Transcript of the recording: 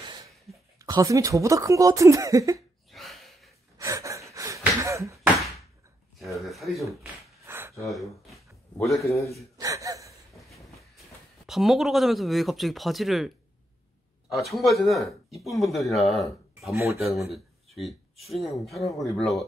가슴이 저보다 큰 것 같은데. 제가 요새 살이 좀 쪄가지고 모자이크 좀 해주세요. 밥 먹으러 가자면서 왜 갑자기 바지를. 아, 청바지는 이쁜 분들이랑 밥 먹을 때 하는 건데 저기 추리닝 편한 걸 입으려고.